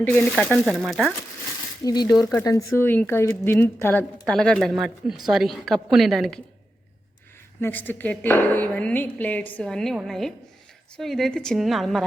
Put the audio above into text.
ఇవన్నీ కర్టన్స్ అనమాట. ఇవి డోర్ కర్టన్స్, ఇంకా ఇవి దీని తలగడలు అనమాట, సారీ కప్పుకునేదానికి. నెక్స్ట్ కెటిల్, ఇవన్నీ ప్లేట్స్ అన్నీ ఉన్నాయి. సో ఇదైతే చిన్న అల్మరా.